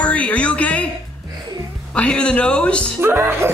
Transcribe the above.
Are you okay? I hear the nose.